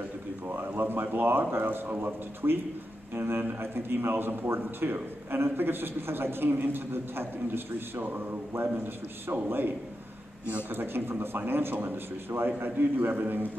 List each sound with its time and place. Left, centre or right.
0.5 s a man's voice: right
8.0 s a man's voice: right
12.4 s a man's voice: right